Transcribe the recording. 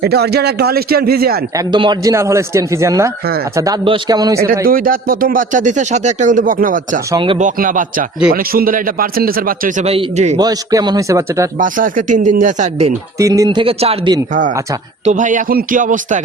এটা অরিজিনাল একটা Holstein Friesian. একদম অরিজিনাল হলস্টেইন ফ্রিজিয়ান না? হ্যাঁ। আচ্ছা, দাঁত বয়স কেমন হয়েছে ভাই? এটা দুই দাঁত, প্রথম বাচ্চা দিছে, সাথে একটা কিন্তু বকনা বাচ্চা। সঙ্গে বকনা বাচ্চা। জি। অনেক সুন্দর একটা পার্সেন্টেজের বাচ্চা হয়েছে ভাই। জি। বয়স কেমন হয়েছে বাচ্চাটার? বাচ্চা আজকে 3 দিন যায় 4 দিন। 3 দিন থেকে 4 দিন। হ্যাঁ। আচ্ছা, তো ভাই এখন কি অবস্থা?